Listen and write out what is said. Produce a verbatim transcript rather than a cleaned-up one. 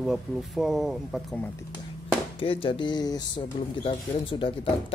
dua puluh volt empat koma tiga. Oke, jadi sebelum kita kirim sudah kita tes.